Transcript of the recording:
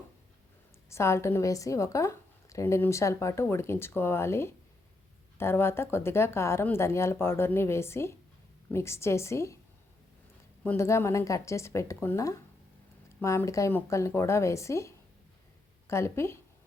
సాల్ట్ను వేసి ఒక 2 నిమిషాల పాటు ఉడికించుకోవాలి. తర్వాత కొద్దిగా కారం, ధనియాల పౌడర్ని వేసి మిక్స్ చేసి ముందుగా మనం కట్ చేసి పెట్టుకున్న మామిడికాయ ముక్కల్ని కూడా వేసి కలిపి.